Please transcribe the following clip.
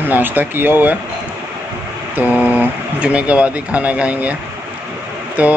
नाश्ता किया हुआ है, तो जुमे के बाद ही खाना खाएंगे। तो।